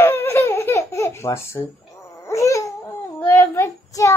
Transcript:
बस। मेरा बच्चा।